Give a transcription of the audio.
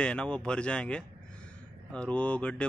है ना वो भर जाएंगे और वो गड्ढे।